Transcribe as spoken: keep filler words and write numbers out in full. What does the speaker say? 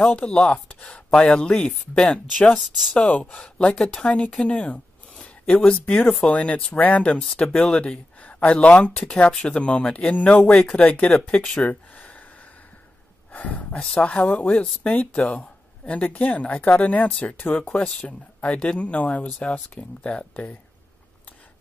Held aloft by a leaf bent just so, like a tiny canoe. It was beautiful in its random stability. I longed to capture the moment. In no way could I get a picture. I saw how it was made, though, and again I got an answer to a question I didn't know I was asking that day.